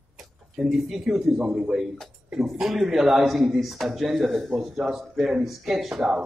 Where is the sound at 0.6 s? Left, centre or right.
Centre.